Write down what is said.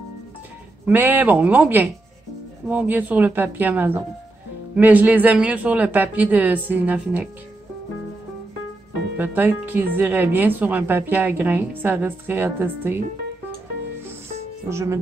Mais bon, ils vont bien. Ils vont bien sur le papier Amazon. Mais je les aime mieux sur le papier de Selina Finec. Donc peut-être qu'ils iraient bien sur un papier à grains. Ça resterait à tester. Je me